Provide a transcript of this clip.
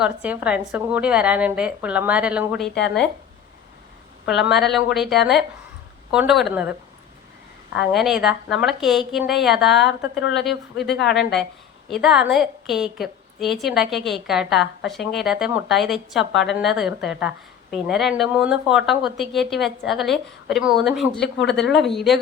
കുറച്ച് ഫ്രണ്ട്സും കൂടി വരാനുണ്ട്. പിള്ളമാരെല്ലാം കൂടിയിട്ടാണ് കൊണ്ടുവിടുന്നത്. അങ്ങനെ ഇതാ നമ്മളെ കേക്കിന്റെ യഥാർത്ഥത്തിലുള്ളൊരു ഇത് കാണണ്ടേ. ഇതാണ് കേക്ക്, ചേച്ചി ഉണ്ടാക്കിയ കേക്കാട്ടാ. പക്ഷേ ഇതിനകത്തെ മുട്ടായി തെച്ച് അപ്പാടന്നെ തീർത്ത് കേട്ടാ. പിന്നെ 2-3 ഫോട്ടോ കുത്തിക്കയറ്റി വെച്ചാൽ ഒരു 3 മിനിറ്റിൽ കൂടുതലുള്ള വീഡിയോ.